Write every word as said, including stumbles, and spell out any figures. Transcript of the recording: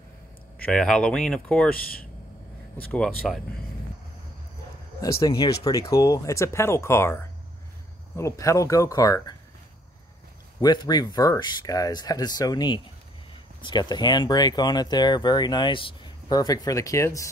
Tray of Halloween, of course. Let's go outside. This thing here is pretty cool. It's a pedal car. A little pedal go-kart with reverse, guys. That is so neat. It's got the handbrake on it there. Very nice. Perfect for the kids.